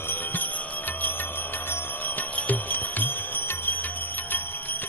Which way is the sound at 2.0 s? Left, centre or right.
Left.